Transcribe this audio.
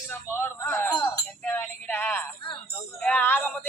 நான் போறதில்ல. எந்த வேலைக்குடா? ஆக மொத்தம்.